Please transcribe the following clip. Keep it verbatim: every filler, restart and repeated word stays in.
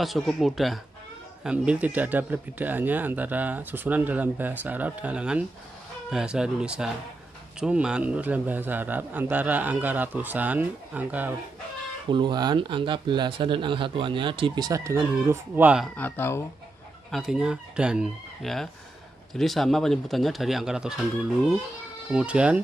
Cukup mudah, hampir tidak ada perbedaannya antara susunan dalam bahasa Arab dengan bahasa Indonesia. Cuman untuk dalam bahasa Arab antara angka ratusan, angka puluhan, angka belasan, dan angka satuannya dipisah dengan huruf wa atau artinya dan ya. Jadi sama penyebutannya dari angka ratusan dulu, kemudian.